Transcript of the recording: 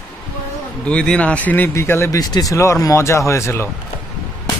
2 দিন আসিনি, বিকালে বৃষ্টি ছিল আর মজা হয়েছিল।